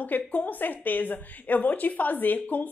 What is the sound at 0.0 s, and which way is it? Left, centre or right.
A woman's voice, left.